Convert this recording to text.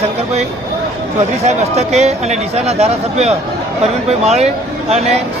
શંકરભાઈ ચૌધરી સાહેબ હસ્તકે અને ડીસાના ધારાસભ્ય પરવીનભાઈ માળી અને